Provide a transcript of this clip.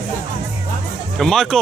Michael.